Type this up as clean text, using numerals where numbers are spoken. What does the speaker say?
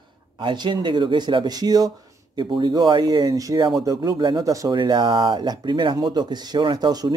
Allende, creo que es el apellido, que publicó ahí en Gilera Motoclub la nota sobre las primeras motos que se llevaron a Estados Unidos.